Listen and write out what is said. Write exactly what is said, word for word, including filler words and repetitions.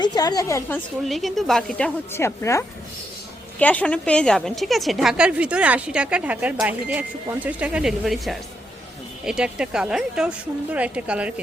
Charge আগে advance করলেই কিন্তু বাকিটা হচ্ছে আপনারা ক্যাশ অনে পেয়ে যাবেন, ঠিক আছে? ঢাকার ভিতরে আশি টাকা, ঢাকার বাইরে একশো পঞ্চাশ টাকা ডেলিভারি চার্জ। এটা একটা কালার, এটাও সুন্দর একটা কালার।